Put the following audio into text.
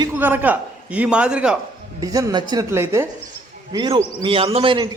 మీకు గనక ఈ మాదిరిగా డిజైన్ నచ్చినట్లయితే మీరు మీ అందమైన ఇంటికి.